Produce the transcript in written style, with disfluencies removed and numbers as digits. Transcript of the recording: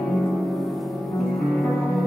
(no speech)